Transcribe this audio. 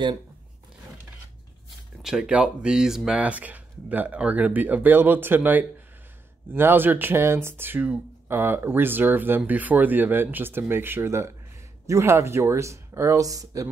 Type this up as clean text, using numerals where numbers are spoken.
Check out these masks that are going to be available tonight. Now's your chance to reserve them before the event, just to make sure that you have yours, or else it